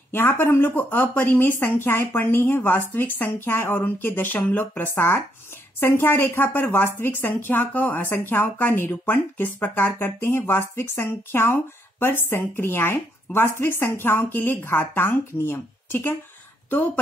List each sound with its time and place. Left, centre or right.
0.1 s a woman's voice: left